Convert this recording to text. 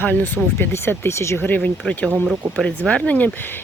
Загальну суму в 50 тисяч гривень протягом року перед зверненням.